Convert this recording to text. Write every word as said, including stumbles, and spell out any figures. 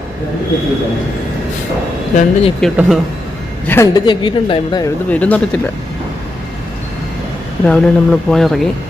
രണ്ട് ഞെക്കി കേട്ടോ, രണ്ട് ഞെക്കിയിട്ടുണ്ട്. ഇവിടെ ഇത് വരുന്നറിയത്തില്ല. രാവിലെ നമ്മൾ പോയിറങ്ങി.